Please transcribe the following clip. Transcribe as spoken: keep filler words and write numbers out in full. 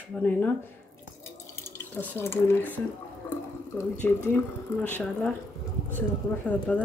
Shubanaynaa. La socod wanaagsan. Waa ujeediin, maasha Allah, sida quruxda badan.